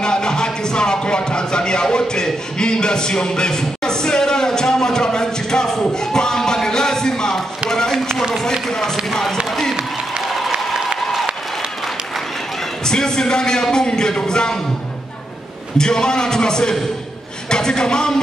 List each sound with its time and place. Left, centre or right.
0.0 s speech: centre
7.7 s a sound: centre
8.6 s a man's voice: centre
9.1 s a sound: centre
10.2 s applause: centre
12.8 s a man's voice: centre
15.8 s a man's voice: centre